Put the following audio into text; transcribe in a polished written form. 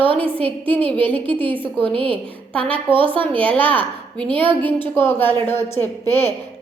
శక్తిని వెలికి తీసుకుని తన కోసం ఎలా వినియోగించుకోగలడో చెప్పే.